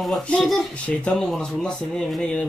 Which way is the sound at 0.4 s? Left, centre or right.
Centre.